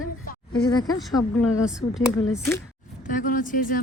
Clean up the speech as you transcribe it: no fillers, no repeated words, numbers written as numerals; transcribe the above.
এই যে দেখেন সবগুলো গাছ উঠিয়ে ফেলেছি। তো এখন হচ্ছে এই যে।